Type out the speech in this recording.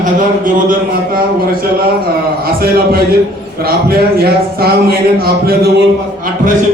हजार गरोदर माता वर्षाला असायला पाहिजे. तर आपल्या या 6 महिन्यात आपल्या जवळपास 1800.